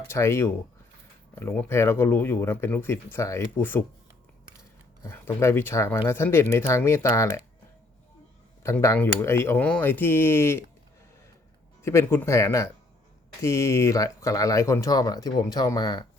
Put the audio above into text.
ใช้อยู่ หลวงพ่อแพรเราก็รู้อยู่นะเป็นลูกศิษย์สายปู่สุข ต้องได้วิชามานะท่านเด่นในทางเมตตาแหละ ดังๆอยู่ไอ้อ๋อไอ้ที่เป็นคุณแผนอ่ะ ที่หลายหลายหลายคนชอบอ่ะ ที่ผมเช่ามา